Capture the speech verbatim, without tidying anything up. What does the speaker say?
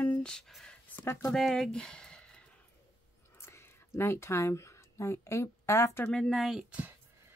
Speckled egg. Nighttime. Night, eight, after midnight.